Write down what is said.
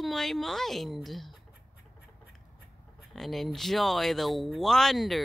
My mind and enjoy the wonders.